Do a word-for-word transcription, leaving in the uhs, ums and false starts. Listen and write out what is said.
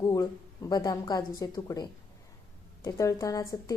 गूळ, बदाम, काजूचे तुकडे. ते तळतानाचं.